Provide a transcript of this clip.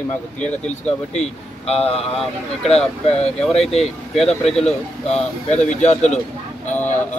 మాకు క్లియర్గా తెలుసు కాబట్టి ఇక్కడ ఎవరైతే పేద ప్రజలు, పేద విద్యార్థులు.